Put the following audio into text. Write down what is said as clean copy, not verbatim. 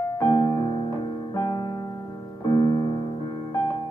(no speech)